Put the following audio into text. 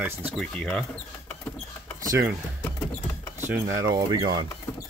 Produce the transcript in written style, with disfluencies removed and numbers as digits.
Nice and squeaky, huh? Soon that'll all be gone.